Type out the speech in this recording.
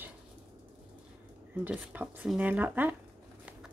And just pops in there like that.